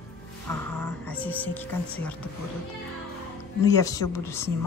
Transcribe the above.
Ага, а здесь всякие концерты будут. Ну, я все буду снимать.